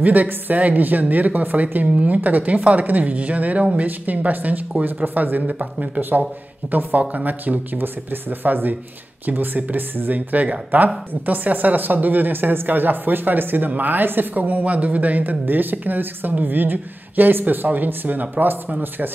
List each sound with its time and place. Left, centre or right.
0.0 s a woman's voice: right
5.9 s a woman's voice: right